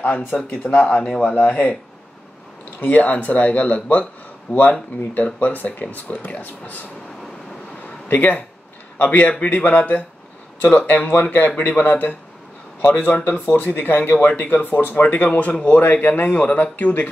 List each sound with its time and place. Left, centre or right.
0.7 s speech: left
2.8 s speech: left
8.1 s a man's voice: left